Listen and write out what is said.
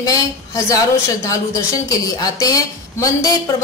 में हजारों श्रद्धालु दर्शन के लिए आते हैं। मंदिर।